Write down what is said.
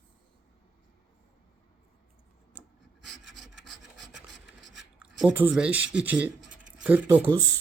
35, 2, 49.